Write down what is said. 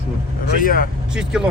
Роя. 6 кг.